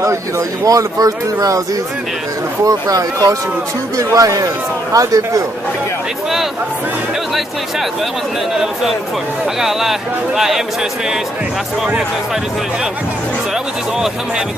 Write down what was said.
You know, you won the first three rounds easy. Yeah. In the fourth round, it cost you with two big right hands. How'd they feel? They felt, it was nice clean shots, but it wasn't nothing I ever felt before. I got a lot of amateur experience, and I spar world-class fighters in the gym. So that was just all him having